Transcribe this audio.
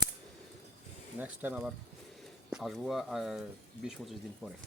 Next time আবার আসবো 20-25 দিন পরে।